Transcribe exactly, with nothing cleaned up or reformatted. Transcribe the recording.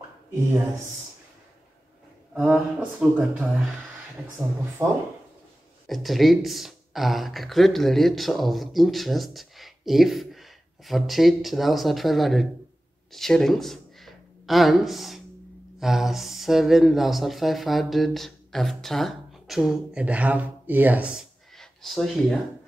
years. Uh, let's look at uh, example four. It reads, uh, calculate the rate of interest if forty-eight thousand five hundred shillings earns uh, seven thousand five hundred after two and a half years. So here,